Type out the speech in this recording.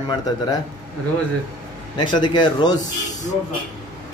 ಮಾಡ್ತಾ ಇದ್ದಾರೆ. Rose. Next ಅದಕ್ಕೆ ರೋಸ್.